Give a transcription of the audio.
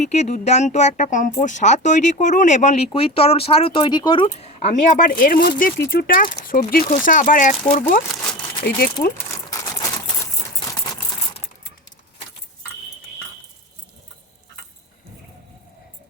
দুর্দান্ত একটা কম্পোস্ট সার তৈরি করুন এবং লিকুইড তরল সারও তৈরি করুন। আমি আবার এর মধ্যে কিছুটা সবজির খোসা আবার অ্যাড করব। এই দেখুন।